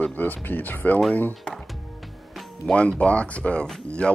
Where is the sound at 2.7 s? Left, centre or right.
Centre.